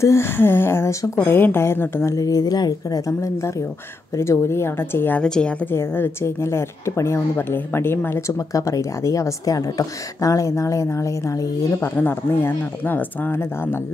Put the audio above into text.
ഇത് ഏകദേശം കുറേ ഉണ്ടായിരുന്നു കേട്ടോ. നല്ല രീതിയിൽ അഴുക്കുണ്ടായിരുന്നു. നമ്മളെന്താ അറിയോ, ഒരു ജോലി അവിടെ ചെയ്യാതെ ചെയ്യാതെ ചെയ്യാതെ വെച്ച് കഴിഞ്ഞാൽ ഇരട്ടി പണിയാവുമെന്ന് പറയില്ലേ, മടിയും മല ചുമക്കാ പറയില്ലേ, അതേ അവസ്ഥയാണ് കേട്ടോ. നാളെ നാളെ നാളെ നാളെ എന്ന് പറഞ്ഞ് നടന്ന് ഞാൻ നടന്ന് അവസാനം ഇതാ നല്ല.